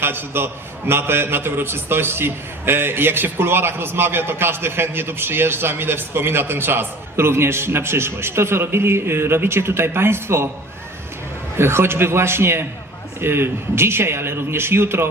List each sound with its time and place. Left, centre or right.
0.0 s a man's voice: right
11.5 s a man's voice: right